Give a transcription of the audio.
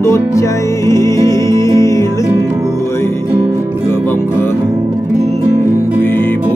Đốt cháy lưng người, lửa vòng hờ.